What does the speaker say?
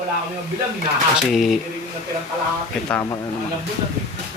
Kasi kay tama ano naman.